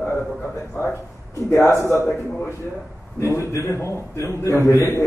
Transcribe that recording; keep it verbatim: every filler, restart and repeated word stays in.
Era tocar Perpac, que graças à tecnologia... Tem D V ROM, tem um D V D. Tem um D V D.